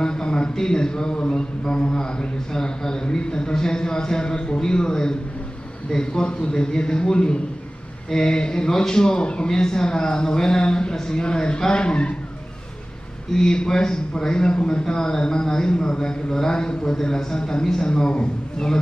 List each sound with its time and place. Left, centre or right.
0.0 s a sound: centre
1.3 s speech: left
13.3 s a man's voice: centre